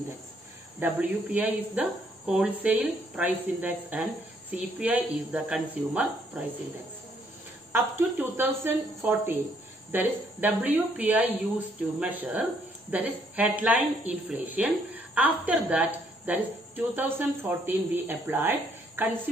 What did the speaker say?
Index. WPI is the wholesale price index and CPI is the consumer price index. Up to 2014, that is WPI used to measure, that is headline inflation. After that, that is 2014, we applied consumer